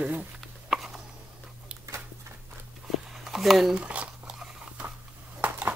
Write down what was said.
Then.